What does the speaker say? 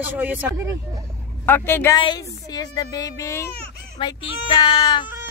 Show you some. Okay guys, here's the baby. My tita.